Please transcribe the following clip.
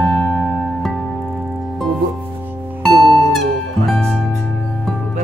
Bubuk. Duh, kok masa senyum-senyum.